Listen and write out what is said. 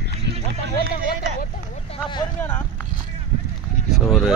so ஒரு